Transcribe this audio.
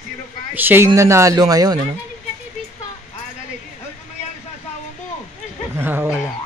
Siya yung nanalo ngayon, ano? Annalyn, ano mangyari sa asawa mo? Wala.